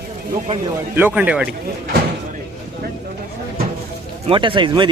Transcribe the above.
लोखंडेवाडी. मोठ्या साईज मध्ये.